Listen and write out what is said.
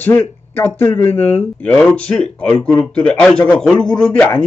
까뜨고 있는 역시 걸그룹들의, 아니 잠깐, 걸그룹이 아닌.